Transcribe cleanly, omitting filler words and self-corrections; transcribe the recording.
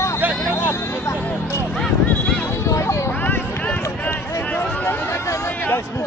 Guys, move.